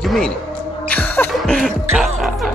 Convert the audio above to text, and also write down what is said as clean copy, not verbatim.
You mean it?